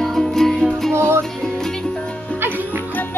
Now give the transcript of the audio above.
Ay.